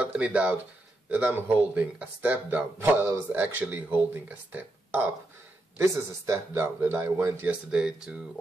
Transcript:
Any doubt that I'm holding a step down while I was actually holding a step up. This is a step down that I went yesterday to.